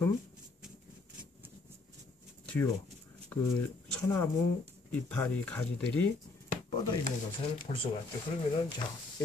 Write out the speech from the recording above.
뒤로 그 소나무 이파리 가지들이 뻗어 있는 것을 볼 수가 있죠. 그러면은 자,